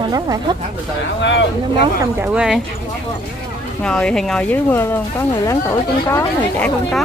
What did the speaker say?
Rất là thích những món trong chợ quê. Ngồi thì ngồi dưới mưa luôn, có người lớn tuổi cũng có, người trẻ cũng có.